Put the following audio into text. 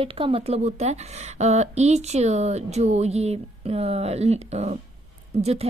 का मतलब होता है ईच जो ये जो।